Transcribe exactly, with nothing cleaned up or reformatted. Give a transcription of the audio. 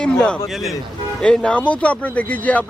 নাম, এই নামও তো আপনি দেখি যে।